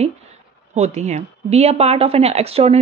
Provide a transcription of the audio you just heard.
होती हैं। Be a part of an extraordinary.